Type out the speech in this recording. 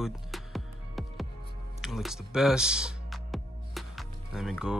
It looks the best. Let me go.